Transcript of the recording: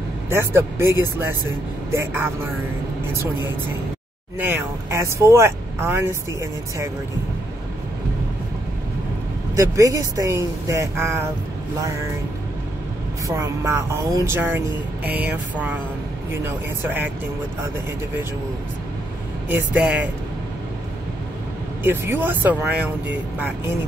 That's the biggest lesson that I've learned in 2018. Now, as for honesty and integrity, the biggest thing that I've learned from my own journey and from, you know, interacting with other individuals is that if you are surrounded by